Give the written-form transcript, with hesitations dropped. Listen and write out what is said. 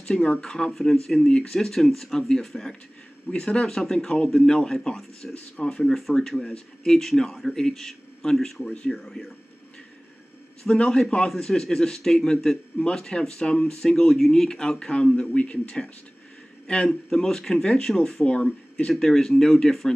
Testing our confidence in the existence of the effect, we set up something called the null hypothesis, often referred to as H naught or H underscore 0 here. So the null hypothesis is a statement that must have some single unique outcome that we can test. And the most conventional form is that there is no difference.